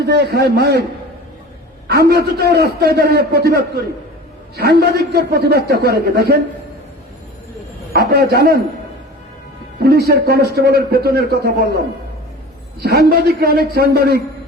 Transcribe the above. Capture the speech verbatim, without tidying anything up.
খায় মায়ের। আমরা তো তাও রাস্তায় দাঁড়িয়ে প্রতিবাদ করি, সাংবাদিকদের প্রতিবাদটা করে কে? দেখেন, আপনারা জানেন পুলিশের কনস্টেবলের বেতনের কথা বললাম, সাংবাদিক অনেক সাংবাদিক।